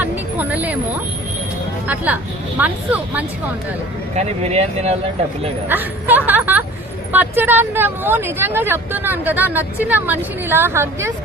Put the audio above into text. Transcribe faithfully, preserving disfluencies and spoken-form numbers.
అన్ని కొనలేము. అట్లా మనసు మంచిగా ఉండాలి. కానీ బిర్యానీ తినాలంటే డబ్బులే కదా. పచ్చడన్నము నిజంగా చెప్తున్నాను కదా, నచ్చిన మనిషిని ఇలా హగ్.